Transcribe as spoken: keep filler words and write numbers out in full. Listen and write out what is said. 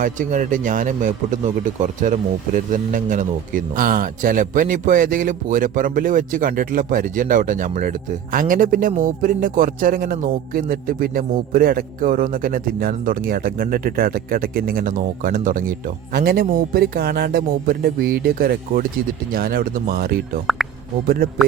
കാഴ്ചയും കണ്ടിട്ട് ഞാനും മേപ്പോട്ട് നോക്കിയിട്ട് കുറച്ചു നേരം മൂപ്പരെ തന്നെ ഇങ്ങനെ നോക്കിയിരുന്നു. ആ ചിലപ്പോ ഇനിയിപ്പോ ഏതെങ്കിലും പൂരപ്പറമ്പിൽ വെച്ച് കണ്ടിട്ടുള്ള പരിചയം ഉണ്ടാവട്ടെ നമ്മളെ അടുത്ത്. അങ്ങനെ പിന്നെ മൂപ്പരിന്നെ കുറച്ചേരം ഇങ്ങനെ നോക്കി നിന്നിട്ട് പിന്നെ മൂപ്പര് ഇടയ്ക്ക് ഓരോന്നൊക്കെ ഇങ്ങനെ തിന്നാനും തുടങ്ങി. ഇടങ്കണ്ണിട്ടിട്ട് ഇടയ്ക്കിടയ്ക്ക് എന്നെ ഇങ്ങനെ നോക്കാനും തുടങ്ങിട്ടോ. അങ്ങനെ മൂപ്പര് കാണാണ്ട് മൂപ്പരിന്റെ വീഡിയോ ഒക്കെ റെക്കോർഡ് ചെയ്തിട്ട് ഞാൻ അവിടുന്ന് മാറിയിട്ടോ. മൂപ്പരിന്റെ.